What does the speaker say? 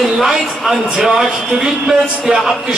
Leitantrag gewidmet, der abgeschlossen.